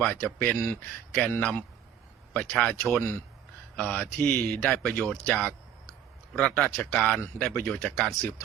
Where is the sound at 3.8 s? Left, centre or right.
Centre.